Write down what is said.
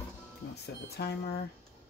I'm gonna set the timer.